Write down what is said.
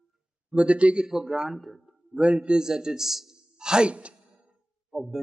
But they take it for granted when it is at its height of